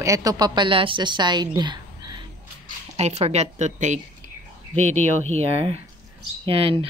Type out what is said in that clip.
Ito pa pala sa side. I forgot to take video here. Yan.